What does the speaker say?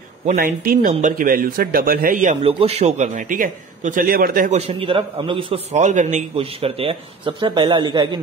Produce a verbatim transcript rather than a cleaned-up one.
वो nineteen number की value से डबल है, ये हम लोग को शो करना है, ठीक है। तो चलिए बढ़ते हैं क्वेश्चन की तरफ, हम लोग इसको सॉल्व करने की कोशिश करते हैं। सबसे पहला लिखा है कि।